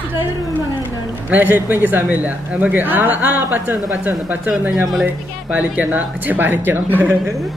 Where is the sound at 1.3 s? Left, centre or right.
Right.